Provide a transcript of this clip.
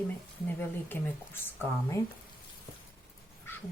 Невеликими кусками.